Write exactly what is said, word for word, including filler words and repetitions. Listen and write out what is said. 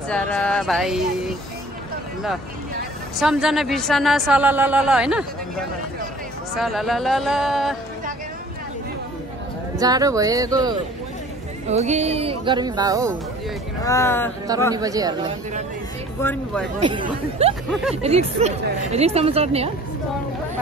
बिचरा भाइ ल सम्झना बिर्सना सल ल ल ल होइन सल ल ल ल। जाडो भएको हो कि गर्मी भयो हौ तरुनी बजेहरूलाई? गर्मी भयो। रिक्सा रिक्सामा चढ्ने हो।